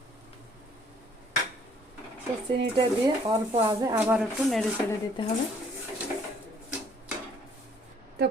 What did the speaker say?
তো চিনিটা দিয়ে অল্প আঁচে আবার একটু নেড়ে চেড়ে দিতে হবে। তো।